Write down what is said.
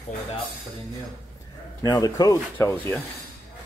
Pull it out and put in new. Now the code tells you.